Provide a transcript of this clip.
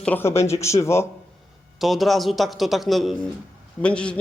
Trochę będzie krzywo, to od razu tak to tak no, będzie.